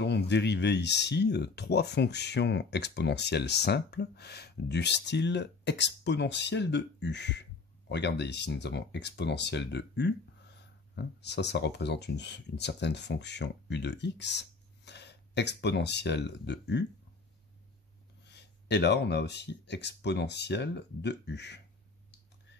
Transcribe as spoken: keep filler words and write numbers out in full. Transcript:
Allons dériver ici trois fonctions exponentielles simples du style exponentielle de u. Regardez ici, nous avons exponentielle de u. Ça, ça représente une, une certaine fonction u de x. Exponentielle de u. Et là, on a aussi exponentielle de u.